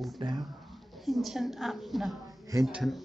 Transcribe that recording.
Now? Hinton Upnor. Hinton.